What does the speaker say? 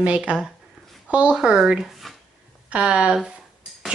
Make a whole herd of